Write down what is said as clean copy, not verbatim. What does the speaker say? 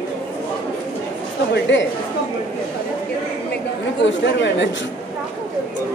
उसका बर्थडे है, पोस्टर बना।